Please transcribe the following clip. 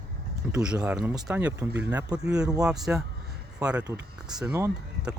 В дуже гарному стані, автомобіль не полірувався. Фари тут ксенон.